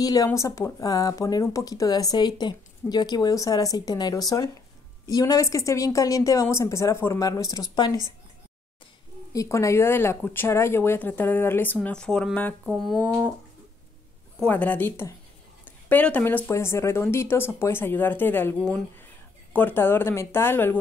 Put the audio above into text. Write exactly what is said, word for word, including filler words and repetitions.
Y le vamos a, po- a poner un poquito de aceite. Yo aquí voy a usar aceite en aerosol. Y una vez que esté bien caliente vamos a empezar a formar nuestros panes. Y con ayuda de la cuchara yo voy a tratar de darles una forma como cuadradita. Pero también los puedes hacer redonditos o puedes ayudarte de algún cortador de metal o algún